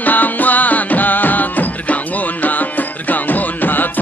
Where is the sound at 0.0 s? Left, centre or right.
Left.